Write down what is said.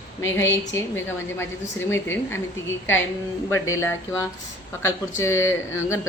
मेघा यायची. मेघा म्हणजे माझी दुसरी मैत्रीण. आम्ही तिघी कायम बड्डेला किंवा अकालपूरचे गणपती.